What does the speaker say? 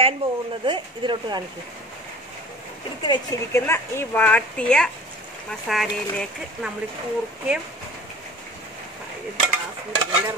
ഞാൻ പോകുന്നത് ഇതിലോട്ട് കാണിക്കും. എടുത്ത് വെച്ചിരിക്കുന്ന ഈ വാട്ടിയ മസാലയിലേക്ക് നമ്മൾ കൂർക്കയും. നല്ല.